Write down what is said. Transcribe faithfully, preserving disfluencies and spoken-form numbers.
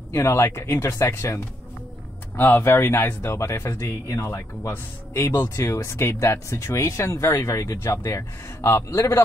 you know, like intersection. Uh, very nice though, but F S D, you know, like was able to escape that situation. Very, very good job there. A uh, little bit of